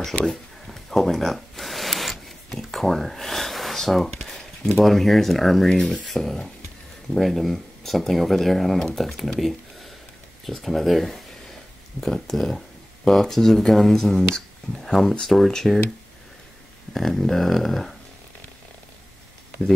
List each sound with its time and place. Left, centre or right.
0.2 s a sound: centre
4.7 s speech: centre
16.9 s speech: centre